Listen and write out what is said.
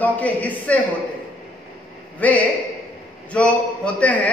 के हिस्से होते हैं, वे जो होते हैं।